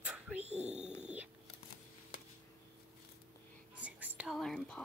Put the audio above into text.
Free. $6 and.